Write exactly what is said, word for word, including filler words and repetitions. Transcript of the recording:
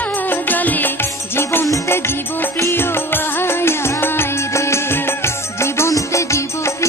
জলে, জীবন্তে জীব প্রিয় আয় রে, জীবন্তে জীব।